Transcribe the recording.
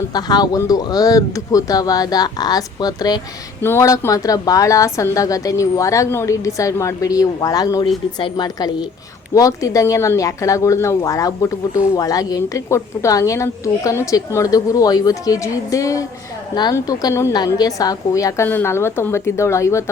ಅಂತಹ ಒಂದು ಅದ್ಭುತವಾದ ಆಸ್ಪತ್ರೆ. ನೋಡೋಕೆ ಮಾತ್ರ ಭಾಳ ಸಂದಾಗತ್ತೆ. ನೀವು ಹೊರಗೆ ನೋಡಿ ಡಿಸೈಡ್ ಮಾಡಬೇಡಿ, ಒಳಗೆ ನೋಡಿ ಡಿಸೈಡ್ ಮಾಡ್ಕೊಳ್ಳಿ. ಹೋಗ್ತಿದ್ದಂಗೆ ನನ್ನ ಎಕಡಗಳ್ನ ಹೊರಗೆ ಬಿಟ್ಬಿಟ್ಟು ಒಳಗೆ ಎಂಟ್ರಿ ಕೊಟ್ಬಿಟ್ಟು ಹಂಗೆ ನನ್ನ ತೂಕನೂ ಚೆಕ್ ಮಾಡಿದೆ ಗುರು. 50 ಕೆಜಿ ಇದ್ದೆ. ನನ್ನ ತೂಕ ನೋಡಿ ನನಗೆ ಸಾಕು, ಯಾಕಂದ್ರೆ 49 ಇದ್ದವಳು 50.